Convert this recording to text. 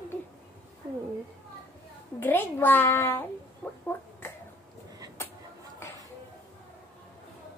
Grade 1. Wak, wak.